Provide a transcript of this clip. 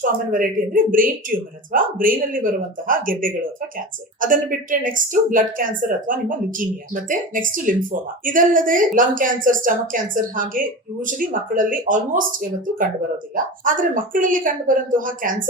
Common variety ಅಂದ್ರೆ brain tumour ಅಥವಾ brain ಅಲ್ಲಿ ಬರುವಂತಹ ಗೆಡ್ಡೆಗಳು ಅಥವಾ ಕ್ಯಾನ್ಸರ್. ಅದನ್ನು ಬಿಟ್ಟರೆ next blood cancer ಅಥವಾ ನಿಮ್ಮ ಲುಕೀಮಿಯಾ, ಮತ್ತೆ ನೆಕ್ಸ್ಟ್ ಲಿಂಫೋಮಾ. ಇದಲ್ಲದೆ lung cancer, stomach cancer ಹಾಗೆ ಯೂಶಲಿ ಮಕ್ಕಳಲ್ಲಿ ಆಲ್ಮೋಸ್ಟ್ ಯಾವತ್ತೂ ಕಂಡು ಬರೋದಿಲ್ಲ. ಆದ್ರೆ ಮಕ್ಕಳಲ್ಲಿ ಕಂಡು ಬರುವಂತಹ ಕ್ಯಾನ್ಸರ್.